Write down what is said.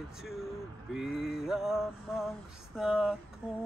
To be amongst the corn.